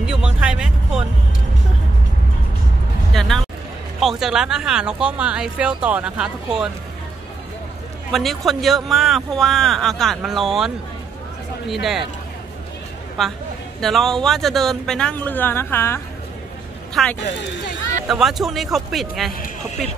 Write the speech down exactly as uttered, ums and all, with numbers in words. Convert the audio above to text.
อยู่เมืองไทยไหมทุกคน อย่านั่ง ออกจากร้านอาหารแล้วก็มาไอเฟลต่อนะคะทุกคน วันนี้คนเยอะมากเพราะว่าอากาศมันร้อน มีแดด ปะเดี๋ยวเราว่าจะเดินไปนั่งเรือนะคะ ถ่าย แต่ว่าช่วงนี้เขาปิดไงเขาปิด